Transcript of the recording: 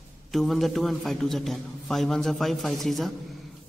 2 1 za 2 and 5 2 za 10, 5 1 za 5, 5 3 za.